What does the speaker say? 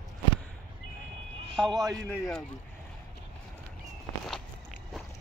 हवा ही नहीं है अभी।